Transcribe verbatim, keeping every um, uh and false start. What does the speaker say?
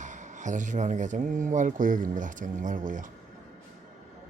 화장실 가는 게 정말 고역입니다. 정말 고역.